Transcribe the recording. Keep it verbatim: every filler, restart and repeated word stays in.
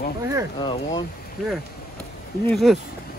Right here. Uh, one. Here. Use this.